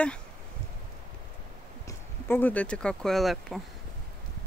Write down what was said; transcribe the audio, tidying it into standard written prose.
Pogledajte kako je lepo.